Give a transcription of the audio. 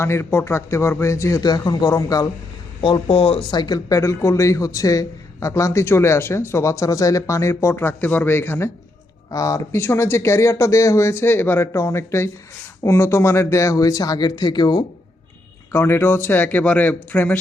পানির পট রাখতে পারবে, যেহেতু এখন গরমকাল, অল্প সাইকেল প্যাডেল করলেই হচ্ছে ক্লান্তি চলে আসে। সো বাচ্চারা চাইলে পানির পট রাখতে পারবে এখানে। আর পিছনে যে ক্যারিয়ারটা দেওয়া হয়েছে এবার একটা অনেকটাই উন্নত মানের দেওয়া হয়েছে আগের থেকেও, কারণ এটা হচ্ছে একেবারে ফ্রেমের।